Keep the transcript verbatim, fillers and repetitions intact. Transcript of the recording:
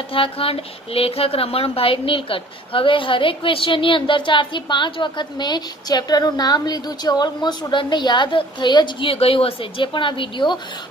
કથાખંડ, લેખક રમણભાઈ નીલકંઠ. હવે હરેક ક્વેશ્ચનની અંદર ચારથી પાંચ વખત મેં ચેપ્ટરનું નામ લીધું છે. ઓલમોસ્ટ સ્ટુડન્ટને યાદ થઈ જ ગયું હશે, જે પણ આ વિડીયો.